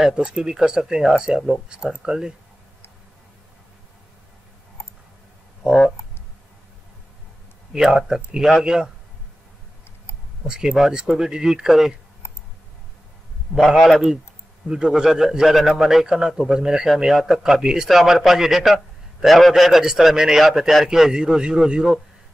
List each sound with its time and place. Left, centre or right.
0.1 s speech: centre
5.6 s speech: right
7.7 s speech: centre
10.4 s speech: centre
12.2 s clicking: left
13.7 s a man's voice: centre
14.6 s speech: right
15.0 s a man's voice: centre